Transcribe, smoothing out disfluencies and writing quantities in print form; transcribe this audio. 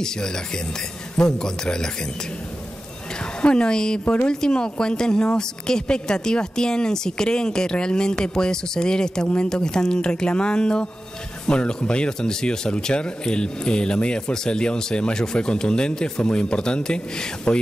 De la gente, no en contra de la gente. Bueno, y por último, cuéntenos qué expectativas tienen, si creen que realmente puede suceder este aumento que están reclamando. Bueno, los compañeros están decididos a luchar. La medida de fuerza del día 11 de mayo fue contundente, fue muy importante. Hoy